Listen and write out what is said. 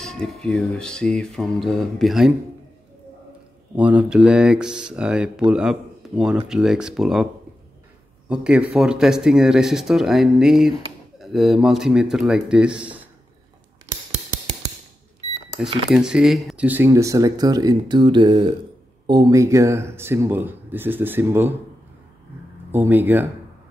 If you see from the behind, one of the legs I pull up, one of the legs pull up. Okay, for testing a resistor, I need the multimeter like this. As you can see, choosing the selector into the omega symbol. This is the symbol, omega.